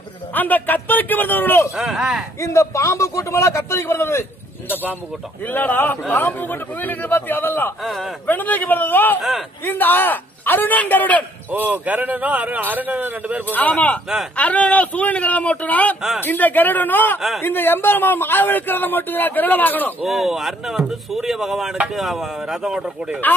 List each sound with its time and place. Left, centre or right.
0.3 s a man's voice: left
1.8 s speech: centre
2.4 s a man's voice: left
5.5 s a man's voice: left
11.5 s a man's voice: right
13.5 s a man's voice: centre
20.0 s speech: centre